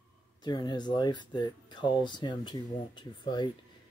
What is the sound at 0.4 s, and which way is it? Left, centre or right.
Speech, centre.